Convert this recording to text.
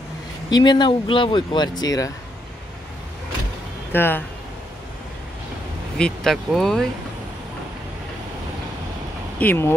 Именно угловой квартира. Да. Вид такой. И море.